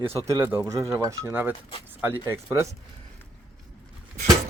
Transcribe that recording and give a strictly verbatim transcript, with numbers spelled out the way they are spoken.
Jest o tyle dobrze, że właśnie nawet z AliExpress wszystko.